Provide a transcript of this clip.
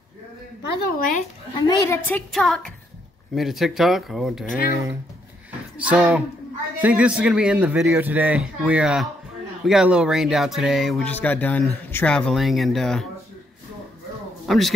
By the way, I made a TikTok. Made a TikTok? Oh, dang. So, I think this is going to be in the video today. We got a little rained out today. We just got done traveling, and I'm just